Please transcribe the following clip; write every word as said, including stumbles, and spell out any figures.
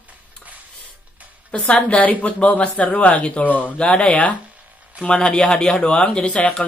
Pesan dari Football Master dua gitu loh. Gak ada ya. Cuman hadiah-hadiah doang. Jadi saya akan